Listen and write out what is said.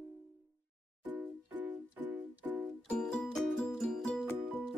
(no speech)